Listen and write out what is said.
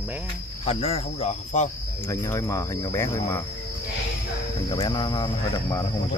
Bé. Hình nó không rõ phải không? Hình hơi mờ, hình bé hơi mờ. Hình bé nó hơi đặc mờ, nó không.